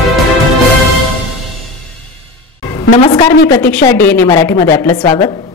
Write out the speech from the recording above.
नमस्कार, मी प्रतीक्षा, DNA मराठीमध्ये आपलं स्वागत.